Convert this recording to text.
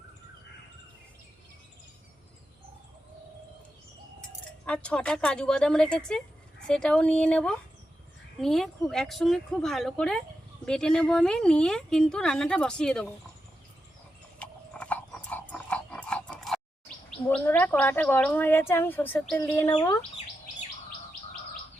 আর 6টা কাজু বাদাম রেখেছি, সেটাও নিয়ে নেব। নিয়ে খুব একসঙ্গে খুব ভালো করে বেটে নেব আমি, নিয়ে কিন্তু রান্নাটা বসিয়ে দেবো। বন্ধুরা, কড়াটা গরম হয়ে গেছে, আমি সর্ষের তেল দিয়ে নেব।